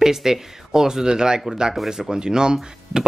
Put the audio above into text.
Peste 100 de like-uri dacă vreți să continuăm. După